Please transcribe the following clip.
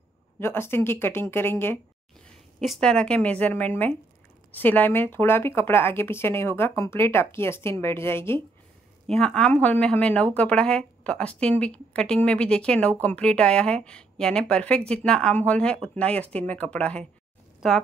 जो आस्तीन की कटिंग करेंगे। इस तरह के मेज़रमेंट में सिलाई में थोड़ा भी कपड़ा आगे पीछे नहीं होगा, कंप्लीट आपकी आस्तीन बैठ जाएगी। यहाँ आर्म होल में हमें 9 कपड़ा है, तो आस्तीन भी कटिंग में भी देखिए 9 कंप्लीट आया है, यानी परफेक्ट जितना आर्म होल है उतना ही आस्तीन में कपड़ा है। तो आप।